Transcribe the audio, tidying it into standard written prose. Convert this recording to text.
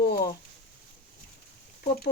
По.